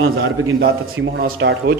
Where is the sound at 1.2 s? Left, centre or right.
Right.